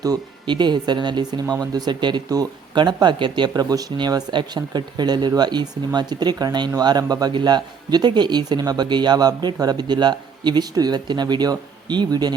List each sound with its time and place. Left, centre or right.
0.4 s speech: right
3.5 s speech: right
3.9 s speech: right